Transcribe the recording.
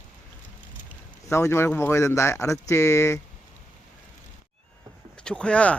싸우지 말고 먹어야 된다. 알았지? 초코야.